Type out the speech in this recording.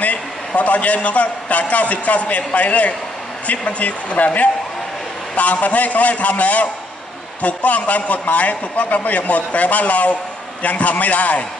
นี้พอตอนเย็นมันก็จาก 90 91 ไปเรื่อยคิดบัญชีแบบเนี้ย ต่างประเทศเขาให้ทำแล้ว ถูกต้องตามกฎหมาย ถูกต้องตามระเบียบหมด แต่บ้านเรายังทำไม่ได้